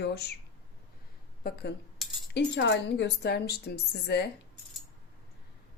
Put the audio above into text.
Bakın ilk halini göstermiştim size.